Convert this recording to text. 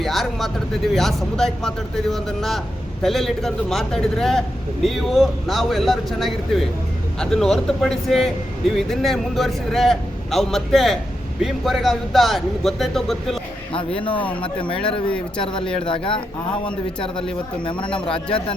ಯಾರಿಗೆ ಮಾತಾಡ್ತಾ ಇದೀವಿ, ಯಾವ ಸಮುದಾಯಕ್ಕೆ ಮಾತಾಡ್ತಾ ಇದೀವಿ ಅದನ್ನು ತಲೆಯಲ್ಲಿ ಇಟ್ಕೊಂಡು ಮಾತಾಡಿದರೆ ನೀವು ನಾವು ಎಲ್ಲರೂ ಚೆನ್ನಾಗಿರ್ತೀವಿ. ಅದನ್ನು ಹೊರತುಪಡಿಸಿ ನೀವು ಇದನ್ನೇ ಮುಂದುವರಿಸಿದ್ರೆ ನಾವು ಮತ್ತೆ ಭೀಮ್ ಕೊರೆಗಾಂವ್ ಯುದ್ಧ ನಿಮ್ಗೆ ಗೊತ್ತಾಯ್ತೋ ಗೊತ್ತಿಲ್ಲ. ನಾವೇನು ಮತ್ತು ಮಹಿಳೆಯರ ವಿಚಾರದಲ್ಲಿ ಹೇಳಿದಾಗ ಆ ಒಂದು ವಿಚಾರದಲ್ಲಿ ಇವತ್ತು ಮೆಮೊರಂಡಮ್ ರಾಜ್ಯಾದ್ಯಂತ.